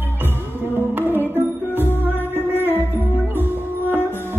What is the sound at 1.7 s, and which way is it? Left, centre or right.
Music, left.